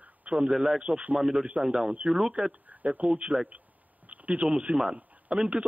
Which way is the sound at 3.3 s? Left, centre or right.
Right.